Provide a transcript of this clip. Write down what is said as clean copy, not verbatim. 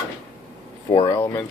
Four elements.